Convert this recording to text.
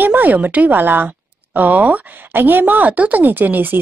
ငယ်မရောမတွေ့ပါလား။အော်အငယ်မကသူ့သူငယ်ချင်းတွေဆီ။